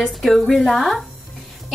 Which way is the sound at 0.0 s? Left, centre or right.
Centre.